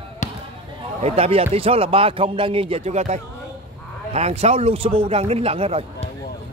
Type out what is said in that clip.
Hiện tại bây giờ tỷ số là 3-0 đang nghiêng về cho Ga Tây. Hàng 6 Luxembourg đang nín lặng hết rồi.